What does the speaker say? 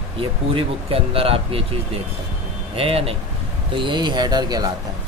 ये पूरी बुक के अंदर आप ये चीज़ देख सकते हैं, है या नहीं? तो यही हेडर कहलाता है।